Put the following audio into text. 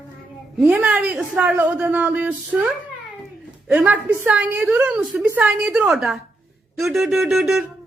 Niye Merve'yi ısrarla odana alıyorsun? Irmak, bir saniye durur musun? Bir saniye dur orada. Dur dur dur dur dur.